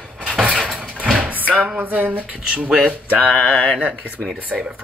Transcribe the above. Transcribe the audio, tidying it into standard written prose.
Someone's in the kitchen with Dinah. In case we need to save it for